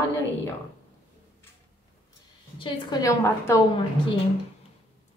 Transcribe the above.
Olha aí, ó. Deixa eu escolher um batom aqui.